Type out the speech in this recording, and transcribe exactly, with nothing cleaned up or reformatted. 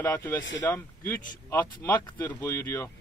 Aleyhisselatü Vesselam güç atmaktır buyuruyor.